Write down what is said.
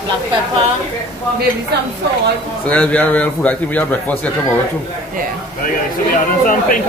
Black pepper, maybe some salt. So guys, we have real food. I think we have breakfast here tomorrow too. Yeah. Right guys, so we adding some pink.